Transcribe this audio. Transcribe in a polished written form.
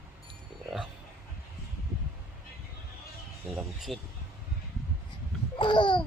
ลมขึ้น